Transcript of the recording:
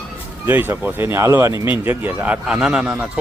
જોઈ શકો છો, એની હાલવાની મેઇન જગ્યા છે. આ નાના નાના.